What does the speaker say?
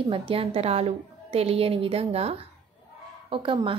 మధ్యంతరాలు తెలియని విధంగా ఒక.